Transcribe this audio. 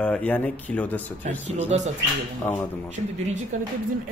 Yani kiloda satıyorsunuz. Yani kiloda satılıyor bunlar. Anladım abi. Şimdi birinci kalite bizim.